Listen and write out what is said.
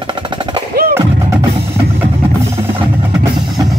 (no speech)